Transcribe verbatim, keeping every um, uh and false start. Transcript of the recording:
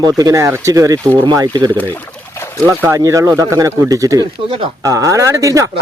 പോത്തിങ്ങനെ ഇറച്ചി കയറി തൂർമായിട്ട് കിടക്കണത്. ഉള്ള കഞ്ഞിരള്ളം ഇതൊക്കെ ഇങ്ങനെ കുടിച്ചിട്ട്. ആ, ആണാണ് തിരിഞ്ഞോ.